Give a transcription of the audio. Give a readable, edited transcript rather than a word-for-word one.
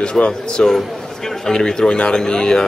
As well. So I'm going to be throwing that in the